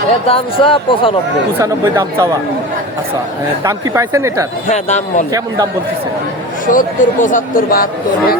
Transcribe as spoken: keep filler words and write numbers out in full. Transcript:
এর দাম চা পঁচানব্বই। পঁচানব্বই দাম চাওয়া। আচ্ছা, আহ, দাম কি পাইছেন এটার? হ্যাঁ, দাম বল। কেমন দাম বলতেছে? সত্তর, পঁচাত্তর, বাহাত্তর।